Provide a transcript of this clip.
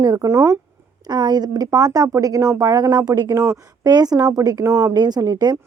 இருக்கணும். இது இப்படி பார்த்தா பிடிக்கணும், பழகுனா பிடிக்கணும், பேசுனா பிடிக்கணும் அப்படின்னு சொல்லிட்டு.